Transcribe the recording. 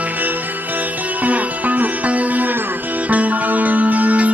(no speech)